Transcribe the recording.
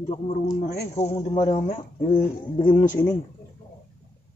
Hindi ako marunong na rin. Ikaw kung dumali mamaya. Bigay mo sa ining.